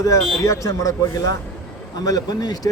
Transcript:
Reaction ಮಾಡೋಕ್ಕೆ ಹೋಗಿಲ್ಲ. ಆಮೇಲೆ ಬನ್ನಿ.